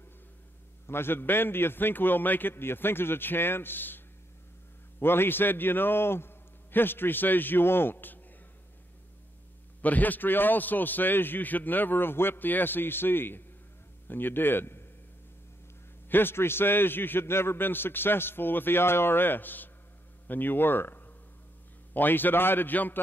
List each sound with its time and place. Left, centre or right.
0.8 s a man's voice: left
5.0 s a man's voice: left
9.8 s a man's voice: left
16.1 s a man's voice: left